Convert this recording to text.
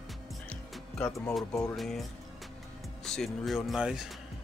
Got the motor bolted in, sitting real nice.